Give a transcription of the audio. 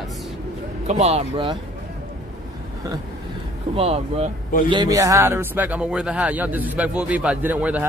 Come on, bruh. Come on, bruh. You gave me a hat of respect. I'm gonna wear the hat. You know how disrespectful it would be if I didn't wear the hat?